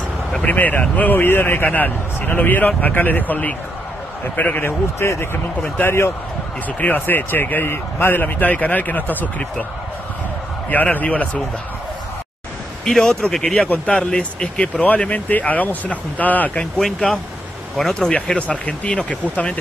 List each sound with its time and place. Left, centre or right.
0.3 s a man's voice: left
10.7 s speech: left
12.8 s speech: centre
16.8 s speech: centre
17.9 s speech: centre